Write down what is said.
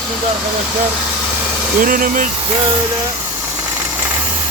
Şimdi arkadaşlar, ürünümüz böyle.